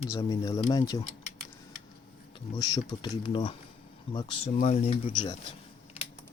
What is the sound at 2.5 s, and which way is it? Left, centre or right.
Speech, centre.